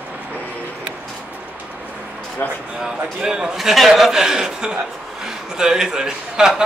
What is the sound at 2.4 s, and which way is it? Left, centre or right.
Speech, left.